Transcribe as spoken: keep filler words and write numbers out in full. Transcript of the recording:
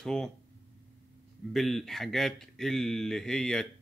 بالحاجات اللي هي.